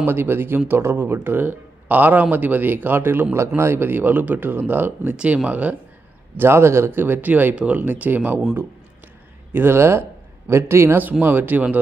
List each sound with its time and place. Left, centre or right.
0.0 s speech: right
5.1 s speech: centre
6.3 s speech: right
9.5 s speech: right